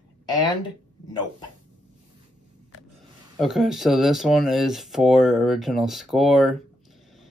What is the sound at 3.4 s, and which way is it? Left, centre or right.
Speech, centre.